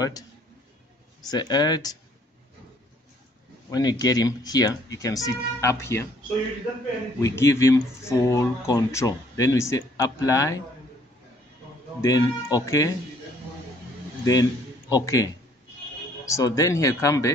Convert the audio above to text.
Say add. When you get him here, you can see up here, we give him full control. Then we say apply, then okay, then okay. So then here come back.